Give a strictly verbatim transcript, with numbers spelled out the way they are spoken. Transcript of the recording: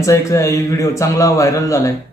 एक व्हिडिओ चांगला व्हायरल झालाय.